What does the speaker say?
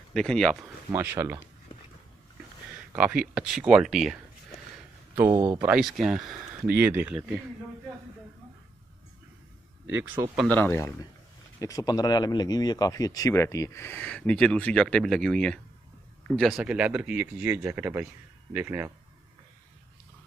देखें जी आप, माशाल्लाह काफ़ी अच्छी क्वालिटी है। तो प्राइस क्या है ये देख लेते हैं। 115 रियाल में, 115 रियाल में लगी हुई है, काफ़ी अच्छी वैरायटी है। नीचे दूसरी जैकेटें भी लगी हुई हैं, जैसा कि लेदर की एक ये जैकेट है भाई, देख लें आप।